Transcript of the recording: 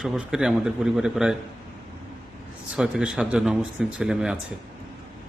বসবাস করি। আমাদের পরিবারে প্রায় 6 থেকে 7 জন অমুসলিম ছেলে মেয়ে আছে।